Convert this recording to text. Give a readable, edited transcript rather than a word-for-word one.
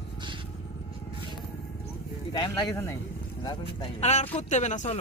কি টাইম লাগেছে নাই? আর করতে হবে না, চলো।